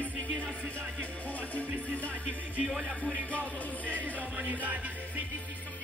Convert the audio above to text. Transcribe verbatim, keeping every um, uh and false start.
Seguir na cidade com a simplicidade de olhar por igual todos os seres da humanidade, sem distinção.